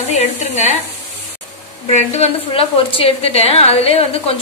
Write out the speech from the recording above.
வந்து எடுத்துருங்க. பிரெட் வந்து ஃபுல்லாக பொரிச்சு எடுத்துட்டேன். அதுலேயே வந்து கொஞ்சம்.